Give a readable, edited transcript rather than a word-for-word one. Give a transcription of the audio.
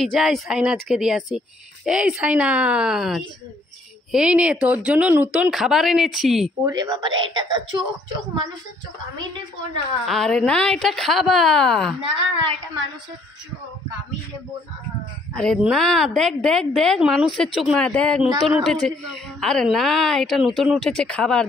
যাই সাইনাজকে দিয়ে আসি। এই সাইনাজ, এই নে তোর জন্য নতুন খাবার এনেছি। ওরে বাবা রে, এটা তো চোখ, চোখ মানুষের চোখ, আমি নেব না। আরে না, এটা খাবার। না, এটা মানুষের চোখ, আমি নেব না। আরে না, দেখ দেখ দেখ, মানুষের চোখ না, দেখ নতুন উঠেছে। আরে না, এটা নতুন উঠেছে খাবার।